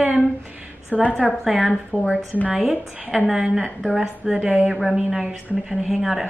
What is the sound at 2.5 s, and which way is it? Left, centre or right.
Speech, centre.